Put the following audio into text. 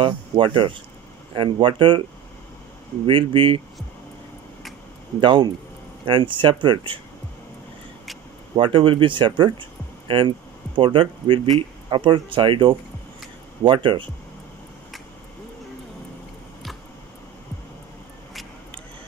Water, and water will be down and separate. Water will be separate and product will be upper side of water.